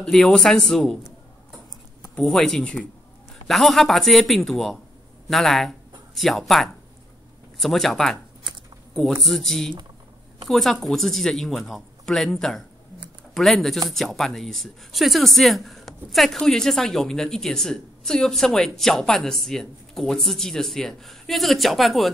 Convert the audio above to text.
硫35不会进去。然后他把这些病毒哦拿来搅拌，怎么搅拌？果汁机，各位知道果汁机的英文哦，blender，blend 就是搅拌的意思。所以这个实验在科学界上有名的一点是，这个又称为搅拌的实验，果汁机的实验。因为这个搅拌过程。